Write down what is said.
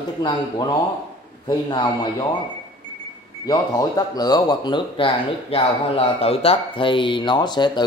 Chức năng của nó khi nào mà gió thổi tắt lửa hoặc nước tràn nước trào hay là tự tắt thì nó sẽ tự.